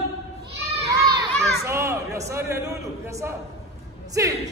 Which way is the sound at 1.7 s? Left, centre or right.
Centre.